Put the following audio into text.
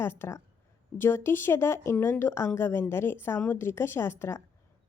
ಶಾಸ್ತ್ರ. ಜ್ಯೋತಿಷ್ಯದ ಇನ್ನೊಂದು ಅಂಗವೆಂದರೆ ಸಾಮುದ್ರಿಕ ಶಾಸ್ತ್ರ.